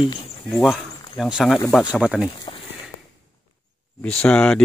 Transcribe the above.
Buah yang sangat lebat sahabat tani. Bisa.